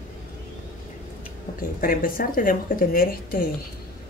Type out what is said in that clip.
Ok, para empezar tenemos que tener este